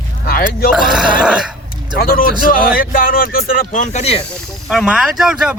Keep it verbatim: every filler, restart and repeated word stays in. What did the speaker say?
આવી જ જવું પડે. આ તો રોજનું હવે એક દાડો તો તને ફોન કરીએ. પણ માલ ચમ છે?